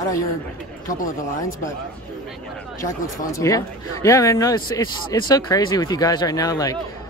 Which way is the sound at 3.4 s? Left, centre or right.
Centre.